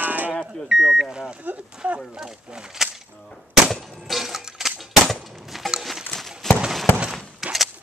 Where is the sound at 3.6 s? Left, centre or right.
Centre.